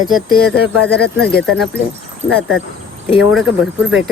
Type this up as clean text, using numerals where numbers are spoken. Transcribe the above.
त्याच्यात ते आता बाजारातनंच घेताना आपले जातात. ते एवढं का भरपूर भेटत.